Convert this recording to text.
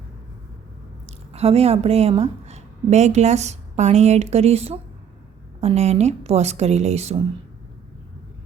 હવે આપણે એમાં 2 ગ્લાસ પાણી એડ કરીશું અને એને વોશ કરી લઈશું.